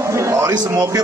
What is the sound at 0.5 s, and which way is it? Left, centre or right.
Speech, right.